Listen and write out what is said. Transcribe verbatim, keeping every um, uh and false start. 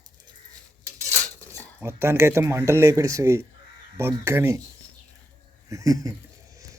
మొత్తానికైతే మంటలు లేపిడిసివి బగ్గని.